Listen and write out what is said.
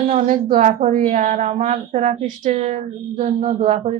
অনেক দোয়া করি, আর আমার থেরাপিস্টের জন্য দোয়া করি।